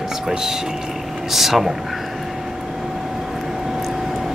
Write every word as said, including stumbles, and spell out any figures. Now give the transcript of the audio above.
スパイシーサーモン。